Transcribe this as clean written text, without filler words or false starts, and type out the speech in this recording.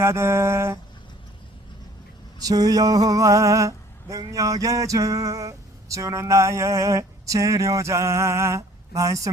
돼. 주 여호와 능력의 주, 주는 나의 치료자. 말씀.